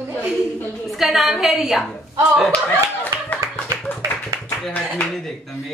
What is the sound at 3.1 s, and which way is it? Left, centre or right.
Clapping, right.